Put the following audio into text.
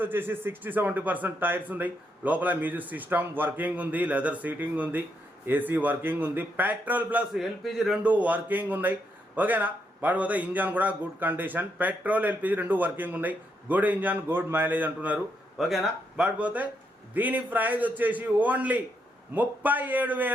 వచ్చేసి 60-70% టైర్స్ ఉన్నాయి. లోపల music system working ఉంది, లెదర్ సీటింగ్ ఉంది, ఏసీ వర్కింగ్ ఉంది, petrol plus LPG రెండు వర్కింగ్ ఉన్నాయి, ఓకేనా? వాడు పోతే ఇంజన్ కూడా good condition. Petrol, LPG రెండు వర్కింగ్ ఉన్నాయి. Good engine, good mileage అంటున్నారు, ఓకేనా? వాడు పోతే దీని ప్రైస్ వచ్చేసి ఓన్లీ 37,000.